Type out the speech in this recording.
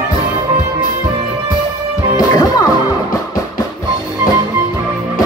Come on.